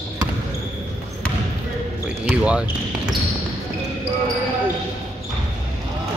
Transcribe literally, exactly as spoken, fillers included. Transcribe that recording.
Wait, U I.